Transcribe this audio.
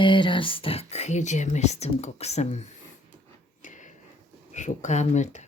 Teraz tak, jedziemy z tym koksem. Szukamy. Tak.